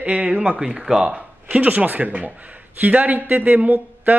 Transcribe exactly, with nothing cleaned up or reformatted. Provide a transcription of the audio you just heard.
えー、うまくいくか緊張しますけれども、左手で持った。